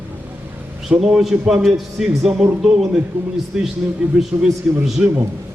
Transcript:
Вшановуючи пам'ять всіх замордованих комуністичним і більшовицьким режимом.